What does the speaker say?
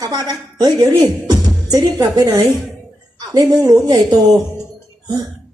กลับบ้านไป เฮ้ย เดี๋ยวดิ จะรีบกลับไปไหน ในเมืองหลวงใหญ่โต ฮะ